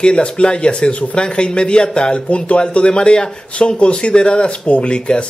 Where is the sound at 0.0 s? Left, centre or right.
Left.